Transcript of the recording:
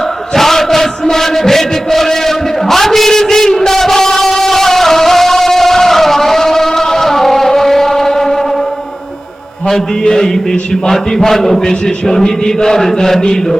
সাত আসমান ভেদ করে ওঠে হাদির জিন্দাবাদ। হাদি এই দেশ মাটি ভালোবেসে শহীদি দরজা নিল।